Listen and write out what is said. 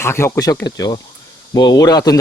다 겪으셨겠죠. 뭐 올해 같은.